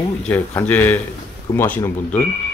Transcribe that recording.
이제 관제 근무하시는 분들.